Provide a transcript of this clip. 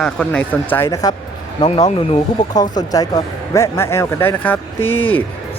คนไหนสนใจนะครับ น้องๆ หนูๆ ผู้ปกครองสนใจก็แวะมาแอ่วกันได้นะครับ ที่